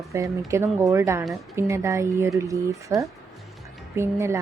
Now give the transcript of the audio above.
മിക്കതും ഗോൾഡാണ്. പിന്നെ ഇതാ ഈ ഒരു ലീഫ്, പിന്നെ.